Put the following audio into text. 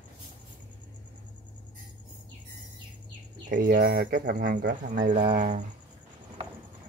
Thì cái thành phần của thằng này là.